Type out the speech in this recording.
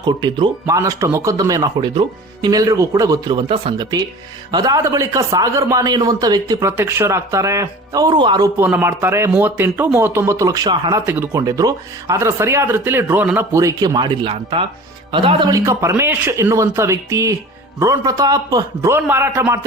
ಕೊಟ್ಟಿದ್ರು, ಮಾನಷ್ಟ ಮೊಕದ್ದಮೆಯನ್ನ ಹೂಡಿದ್ರು. ನಿಮ್ಮೆಲ್ಲರಿಗೂ ಕೂಡ ಗೊತ್ತಿರುವಂತ ಸಂಗತಿ. ಅದಾದ ಬಳಿಕ ಸಾಗರ್ ಮಾನೆ ಎನ್ನುವಂತ ವ್ಯಕ್ತಿ ಪ್ರತ್ಯಕ್ಷರಾಗ್ತಾರೆ. ಅವರು ಆರೋಪವನ್ನ ಮಾಡ್ತಾರೆ, 38-39 ಲಕ್ಷ ಹಣ ತೆಗೆದುಕೊಂಡಿದ್ರು, ಅದರ ಸರಿಯಾದ ರೀತಿಯಲ್ಲಿ ಡ್ರೋನ್ ಅನ್ನ ಪೂರೈಕೆ ಮಾಡಿಲ್ಲ ಅಂತ. ಅದಾದ ಬಳಿಕ ಪರಮೇಶ್ ಎನ್ನುವಂತ ವ್ಯಕ್ತಿ ಡ್ರೋನ್ ಪ್ರತಾಪ್ ಡ್ರೋನ್ ಮಾರಾಟ ಮಾಡ್ತಿದ್ದ.